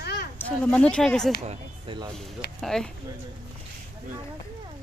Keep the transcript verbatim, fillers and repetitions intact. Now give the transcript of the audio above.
চলো, মানুহ ট্ৰাই কৰিছে। হয়।